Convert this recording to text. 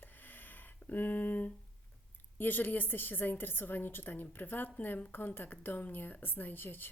Jeżeli jesteście zainteresowani czytaniem prywatnym, kontakt do mnie znajdziecie.